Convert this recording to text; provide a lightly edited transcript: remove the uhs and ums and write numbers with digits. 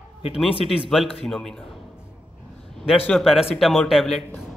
It means it is bulk phenomena. That's your paracetamol tablet.